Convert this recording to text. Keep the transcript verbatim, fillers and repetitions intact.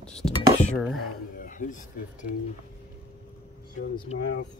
Just to make sure. Oh, yeah, he's fifteen. Shut his mouth.